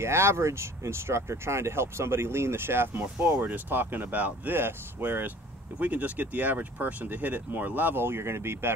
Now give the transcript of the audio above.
The average instructor trying to help somebody lean the shaft more forward is talking about this, whereas if we can just get the average person to hit it more level, you're going to be better.